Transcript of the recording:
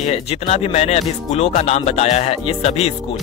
जितना भी मैंने अभी स्कूलों का नाम बताया है, ये सभी स्कूल।